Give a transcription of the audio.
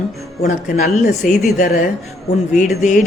உனக்கு நல்ல செய்தி தர உன் வீடு தேடி.